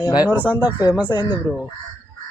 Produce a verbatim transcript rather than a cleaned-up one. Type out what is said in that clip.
యమ్నూరు సంత ఫేమస్ అయింది బ్రో.